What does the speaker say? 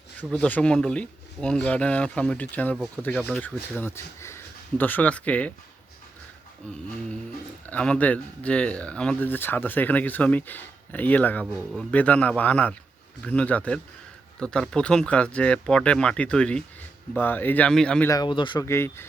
সুপ্রিয় দর্শক মণ্ডলী, own garden and farm YouTube চ্যানেলের পক্ষ থেকে আপনাদের শুভেচ্ছা জানাচ্ছি। দর্শক, আজকে আমাদের যে ছাদ আছে, এখানে কিছু আমি ইয়ে লাগাবো, বেদানা বা আনার বিভিন্ন জাতের। তো তার প্রথম কাজ যে পটে মাটি তৈরি, বা এই যে আমি লাগাবো দর্শক এই।